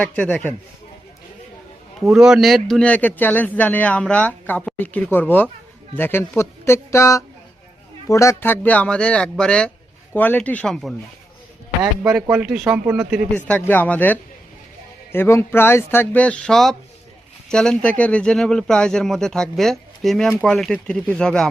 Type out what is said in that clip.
থাকছে দেখেন, পুরো নেট দুনিয়াকে চ্যালেঞ্জ জানিয়ে আমরা কাপড় বিক্রি করব। দেখেন প্রত্যেকটা প্রোডাক্ট থাকবে আমাদের একবারে কোয়ালিটি সম্পন্ন, একবারে কোয়ালিটি সম্পন্ন থ্রি পিস থাকবে আমাদের, এবং প্রাইস থাকবে সব চ্যালেঞ্জ থেকে রিজনেবল প্রাইসের মধ্যে থাকবে। প্রিমিয়াম কোয়ালিটির থ্রি পিস হবে।